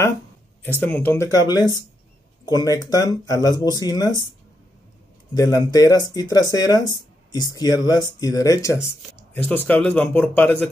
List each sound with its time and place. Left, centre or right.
0.7 s speech: centre
5.3 s speech: centre